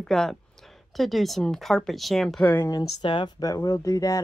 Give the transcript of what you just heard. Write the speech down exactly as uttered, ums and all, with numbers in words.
Got to do some carpet shampooing and stuff, but we'll do that.